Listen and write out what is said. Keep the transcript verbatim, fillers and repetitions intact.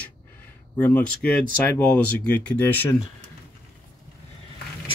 Rim looks good. Sidewall is in good condition.